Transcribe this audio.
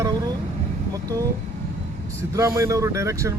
ಅವರು ಮತ್ತು ಸಿದ್ದರಾಮಯ್ಯನವರು ಡೈರೆಕ್ಷನ್.